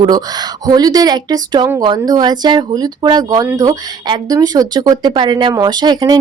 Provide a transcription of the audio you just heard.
গুঁড়ো। হলুদের একটা স্ট্রং গন্ধ আছে, আর হলুদ পোড়া গন্ধ একদমই সহ্য করতে পারে না মশা। এখানে।